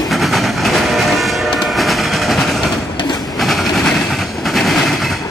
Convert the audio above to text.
(no speech)